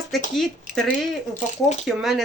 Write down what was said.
Ось такі три упаковки у мене.